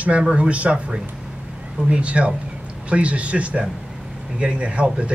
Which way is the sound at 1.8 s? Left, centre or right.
Right.